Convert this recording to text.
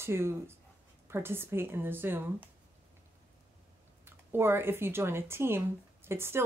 to participate in the Zoom. Or if you join a team, it still